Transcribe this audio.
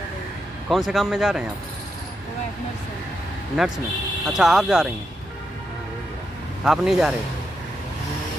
कौन से काम में जा रहे हैं आप? नर्स में। अच्छा, आप जा रही हैं? आप नहीं जा रहे?